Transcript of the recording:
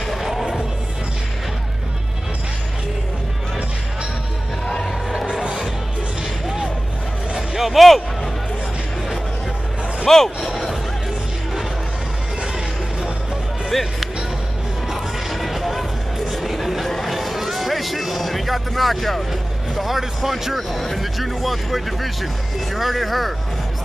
Yo, Mo! Mo! Vince. He was patient and he got the knockout. The hardest puncher in the junior welterweight division. You heard it here.